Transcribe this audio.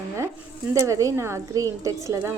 இந்த விதையை நான் அக்ரி இன்டெக்ஸில் தான்.